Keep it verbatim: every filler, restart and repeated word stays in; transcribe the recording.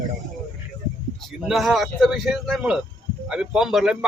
चिन्ह हा आजचा विषयच नाही मुळात. आम्ही फॉर्म भरला.